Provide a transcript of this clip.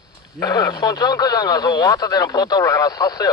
손정크장 가서 와트 되는 portable 하나 샀어요.